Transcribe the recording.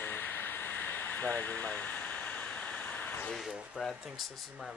It's not even like legal. Brad thinks this is my